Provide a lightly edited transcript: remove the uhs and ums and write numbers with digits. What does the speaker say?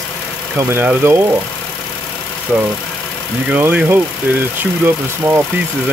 coming out of the oil. So you can only hope that it's chewed up in small pieces.